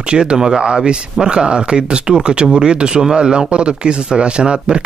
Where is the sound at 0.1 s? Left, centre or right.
Right.